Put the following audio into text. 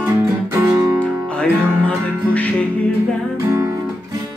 Ayrılmadık bu şehirden.